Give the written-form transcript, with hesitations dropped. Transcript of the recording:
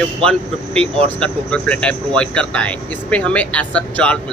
150 hours का total play time provide करता है। इसमें हमें SF charge.